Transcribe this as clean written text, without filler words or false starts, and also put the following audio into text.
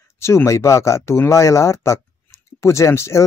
Chu mai bakah tunlai lar tak Pu James L.